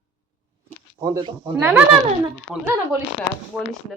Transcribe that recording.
Phone দে তো, phone দে। না না না না না। ফোন দে। না না, বলিস না, বলিস না।